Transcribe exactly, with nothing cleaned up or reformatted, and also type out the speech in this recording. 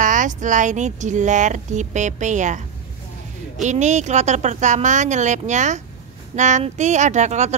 Setelah ini diler di P P ya. Ini kloter pertama nyelipnya. Nanti ada kloter.